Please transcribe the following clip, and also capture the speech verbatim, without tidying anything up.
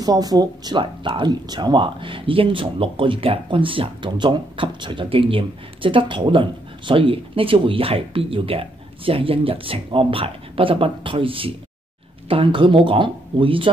科夫出嚟打圓場話，已經從六個月嘅軍事行動中吸取咗經驗，值得討論，所以呢次會議係必要嘅，只係因日程安排不得不推遲。但佢冇講會議將。